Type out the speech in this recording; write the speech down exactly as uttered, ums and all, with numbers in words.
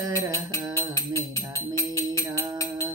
रहा मेरा मेरा।